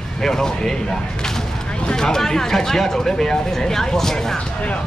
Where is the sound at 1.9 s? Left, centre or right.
Centre.